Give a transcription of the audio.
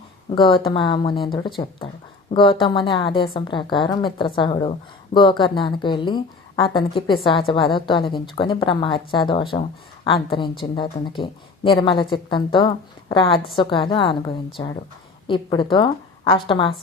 గౌతమ మునీంద్రుడు చెప్తాడు. గౌతముని ఆదేశం ప్రకారం మిత్రసహుడు గోకర్ణానికి వెళ్ళి అతనికి పిశాచ బాధ తొలగించుకొని బ్రహ్మహత్యా దోషం అంతరించింది. అతనికి నిర్మల చిత్తంతో రాజ్యసుఖాలు అనుభవించాడు. ఇప్పుడుతో అష్టమ.